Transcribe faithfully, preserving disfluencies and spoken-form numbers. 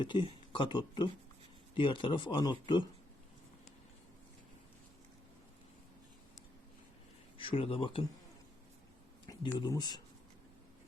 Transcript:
Katottu. Diğer taraf anottu. Şurada bakın diyodumuz.